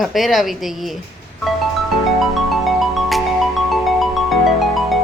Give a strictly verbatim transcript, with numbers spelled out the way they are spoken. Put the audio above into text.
પહેરાવી દઈએ.